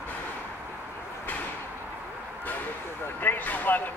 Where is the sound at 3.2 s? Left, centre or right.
Left.